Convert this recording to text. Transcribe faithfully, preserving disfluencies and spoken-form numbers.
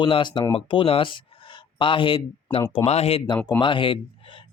Punas ng magpunas, pahid ng pumahid ng pumahid.